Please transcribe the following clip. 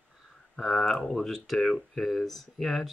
What we'll just do is, yeah,